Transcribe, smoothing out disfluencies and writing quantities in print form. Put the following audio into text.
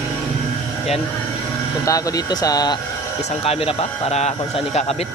Yan. Punta ako dito sa isang camera pa para kung saan ikakabit.